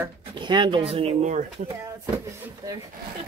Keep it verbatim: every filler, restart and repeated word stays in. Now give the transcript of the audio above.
Handles anymore. Yeah, it's underneath there.